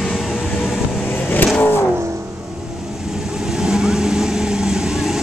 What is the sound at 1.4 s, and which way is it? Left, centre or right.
Vehicle, left.